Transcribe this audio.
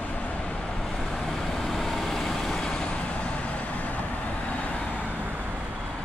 (no speech)